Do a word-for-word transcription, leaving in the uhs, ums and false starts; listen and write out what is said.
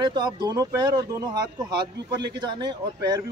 तो आप दोनों पैर और दोनों हाथ को, हाथ भी ऊपर लेके जाने और पैर भी।